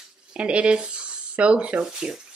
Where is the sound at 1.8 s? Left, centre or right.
Centre.